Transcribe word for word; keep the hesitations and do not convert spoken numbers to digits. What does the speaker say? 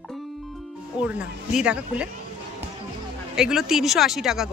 ওড়না দিয়ে দেখা খুলে। এগুলো তিনশো আশি টাকা।